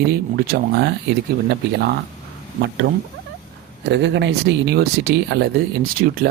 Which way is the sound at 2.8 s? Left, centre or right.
Right.